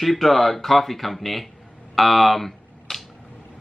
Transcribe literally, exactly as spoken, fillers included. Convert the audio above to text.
Sheepdog Coffee Company. Um,